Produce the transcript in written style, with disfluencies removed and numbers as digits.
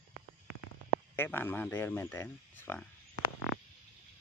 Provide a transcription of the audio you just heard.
គេបានប៉ុន្មានរៀលមែនតើស្វា។